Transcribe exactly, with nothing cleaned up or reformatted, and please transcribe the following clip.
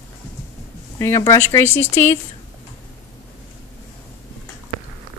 Are you gonna brush Gracie's teeth?